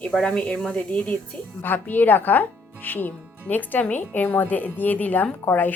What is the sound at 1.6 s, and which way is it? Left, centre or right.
Speech, left.